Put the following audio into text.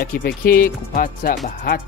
Ya kipekee kupata bahati.